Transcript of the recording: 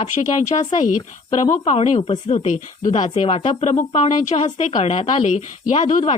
शेख यांच्यासहित प्रमुख पाहुणे उपस्थित होते. दुधाचे वाटप प्रमुख पाहुण्यांच्या हस्ते करण्यात आले. या दूध.